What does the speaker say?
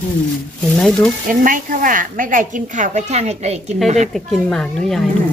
เห็นไหมดู เห็นไหมเขาว่า ไม่ได้กินข้าวก็ช่างให้ได้กินหมาก ให้ได้แต่กินหมากเนาะยายเนาะ